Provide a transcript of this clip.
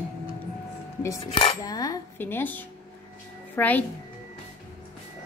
This is the finished fried.